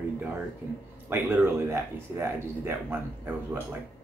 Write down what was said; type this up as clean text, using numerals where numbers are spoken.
Dark and like literally that. You see that? I just did that one. That was what, like